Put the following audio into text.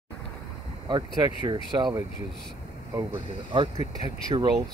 Architecture salvage is over here. Architectural